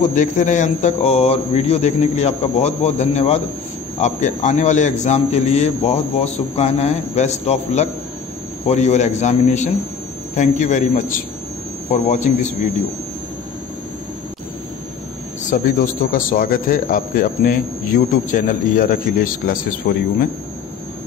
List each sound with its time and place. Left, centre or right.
0.1 s speech: left
15.5 s speech: left